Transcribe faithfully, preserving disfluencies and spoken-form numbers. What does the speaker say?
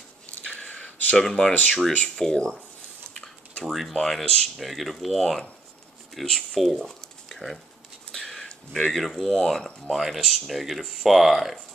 seven minus three is four. three minus negative one is four. Okay. Negative one minus negative five.